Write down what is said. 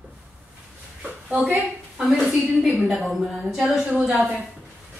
Okay, हमें receipt and payment account बनाना है। चलो शुरू हो जाते हैं।